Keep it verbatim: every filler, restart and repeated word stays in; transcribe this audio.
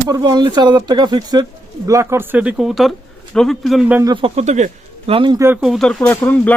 পড়বে অনলি চার হাজার টাকা fixed. Black horse রেডি কবুতর, রফিক পিজন ব্র্যান্ডের পক্ষ থেকে রানিং পেয়ার কবুতর ক্রয় করুন। ব্ল্যাক।